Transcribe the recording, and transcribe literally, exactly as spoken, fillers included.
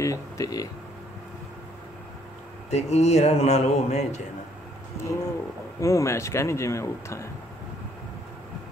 ते ए। ते ई रंग नाल वो मैच है ना। वो मैच कहनी जिवें उत्थां है।